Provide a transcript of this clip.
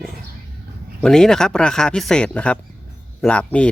วันนี้นะครับราคาพิเศษนะครับ หลาบมีด